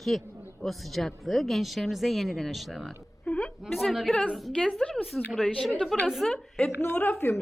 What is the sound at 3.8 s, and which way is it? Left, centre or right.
A woman's voice, centre.